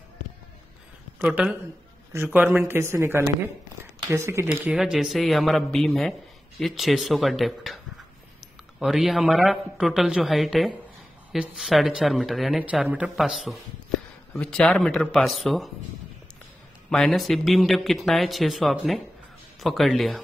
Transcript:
Total requirement कैसे निकालेंगे, जैसे कि देखिएगा, जैसे ये हमारा बीम है, ये 600 का डेप्थ और ये हमारा टोटल जो हाइट है ये 4.5 मीटर यानी 4 मीटर 500। अभी 4 मीटर 500 माइनस ये बीम डेप्थ कितना है 600 आपने पकड़ लिया।